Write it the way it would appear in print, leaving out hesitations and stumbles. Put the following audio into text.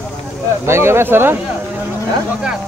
ভাইঙ্গা বেচারা?